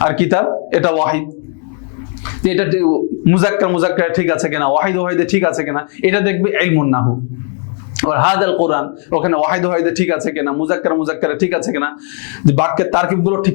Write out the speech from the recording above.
আর কিতাব এটা ওয়াহিদ, এটা মুজাক্কার মুজাক্কার ঠিক আছে কিনা, ওয়াহিদ ওয়াহিদে ঠিক আছে কিনা, এটা দেখবে ইলমুন নাহু। আর হাদাল কোরআন, ওখানে ওয়াহিদ ওয়াহিদে ঠিক আছে কিনা, মুজাক্কার মুজাক্কারে ঠিক আছে কিনা, বাক্যের তারকিবগুলো ঠিক।